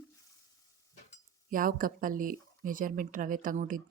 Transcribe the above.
ಯಾವ ಕಪ್ಪಲ್ಲಿ ಮೆಜರ್ಮೆಂಟ್ ರವೆ ತಗೊಂಡಿದ್ದು.